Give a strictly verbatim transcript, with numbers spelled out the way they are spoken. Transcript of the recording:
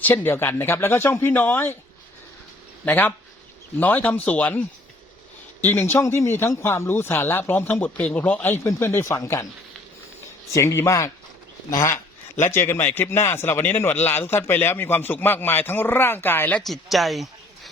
เช่นเดียวกันนะครับ แล้วก็ช่องพี่น้อย นะครับ น้อยทำสวน อีกหนึ่งช่องที่มีทั้งความรู้สาระพร้อมทั้งบทเพลงเพราะๆให้เพื่อนๆได้ฟังกัน เสียงดีมาก นะฮะ และเจอกันใหม่คลิปหน้าสำหรับวันนี้นหนวดลาทุกท่านไปแล้วมีความสุขมากมายทั้งร่างกายและจิตใจ